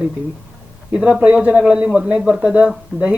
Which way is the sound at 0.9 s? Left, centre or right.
Centre.